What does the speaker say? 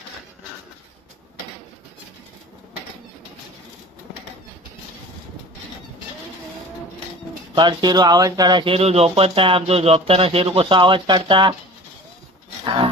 काढ शेरू, आवाज काढा. शेरू झोपत नाही आमचो. झोपताना शेरू कसो आवाज काढता.